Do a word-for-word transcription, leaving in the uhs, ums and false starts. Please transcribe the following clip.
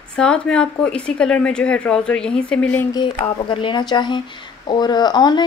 साथ में आपको इसी कलर में जो है ट्राउज़र यहीं से मिलेंगे, आप अगर लेना चाहें। और ऑनलाइन।